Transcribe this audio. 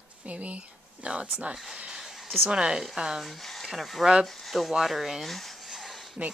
Maybe? No, it's not. Just want to kind of rub the water in. Make